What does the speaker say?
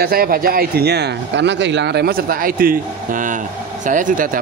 Saya baca ID-nya karena kehilangan remote serta ID. Nah, saya sudah